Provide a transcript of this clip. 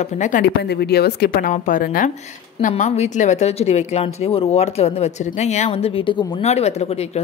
அப்படின்னா கண்டிப்பாக இந்த வீடியோவை ஸ்கிப் பண்ணாமல் பாருங்கள். நம்ம வீட்டில் வெத்தலை செடி வைக்கலாம்னு சொல்லி ஒரு ஓரத்தில் வந்து வச்சுருக்கேன். ஏன் வந்து வீட்டுக்கு முன்னாடி வெத்தலை கொடி வைக்கிறோம்?